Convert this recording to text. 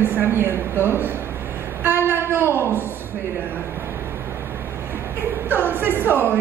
Pensamientos a la noósfera. Entonces hoy